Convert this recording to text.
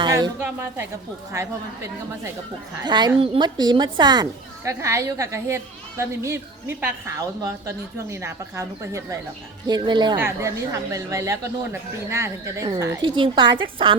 ค่ะหนูก็เอามาใส่กระปุกขายพอมันเป็นก็มาใส่กระปุกขาย ขายหมดปีหมดซ่าน ก็ขายอยู่ค่ะก็เฮ็ดตอนนี้มีปลาขาวบ่ตอนนี้ช่วงนี้นะปลาขาวหนูก็เฮ็ดไว้แล้วค่ะ เฮ็ดไว้แล้ว ค่ะเดือนนี้ทำไปไว้แล้วก็นู่นน่ะปีหน้าถึงจะได้ขาย ที่จริงปลาจัก